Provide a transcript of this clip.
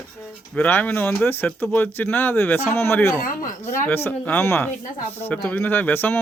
விராமீன் வந்து செத்து போச்சுன்னா அது விஷமா மாதிரி வரும். ஆமா, விரால் மீன் வந்து ஆமா. செத்து போயிட்டுனா சாப்பிடக்கூடாது. செத்து போச்சுன்னா விஷமா.